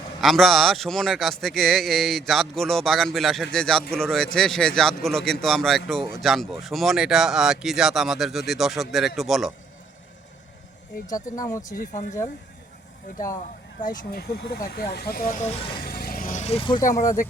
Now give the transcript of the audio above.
আমরা সুমনের কাছ থেকে এই জাতগুলো, বাগান বিলাসের যে জাতগুলো রয়েছে সেই জাতগুলো কিন্তু আমরা একটু জানবো। সুমন, এটা কি জাত আমাদের যদি দর্শকদের একটু বলো। এই জাতের নাম হচ্ছে রিফানজেল। এটা প্রায় সময় ফুল ফুটে থাকে, আর সচরাচর এই ফুলটা আমরা দেখতে